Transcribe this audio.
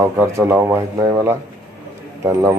सावकारचं नाव माहीत नाही मला त्यांना.